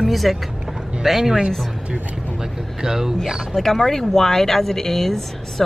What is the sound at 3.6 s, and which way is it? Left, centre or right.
Speech, centre.